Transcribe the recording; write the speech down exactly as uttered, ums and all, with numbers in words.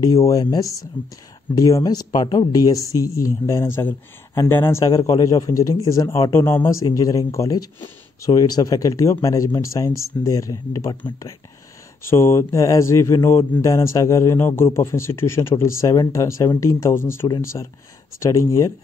D O M S, D O M S part of D S C E, Dayanand Sagar. And Dayanand Sagar College of Engineering is an autonomous engineering college. So it's a faculty of management science in their department, right? So as if you know, Dayanand Sagar, you know, group of institutions, total seven, seventeen thousand students are studying here.